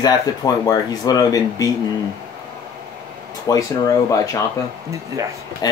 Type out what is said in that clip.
At the point where he's literally been beaten twice in a row by Ciampa. Yes.